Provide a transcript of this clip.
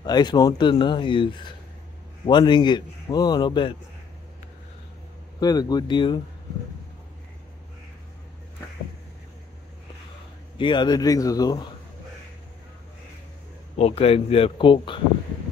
Ice Mountain is 1 ringgit. Oh, not bad. Quite a good deal. Okay, other drinks also. All kinds. They have Coke.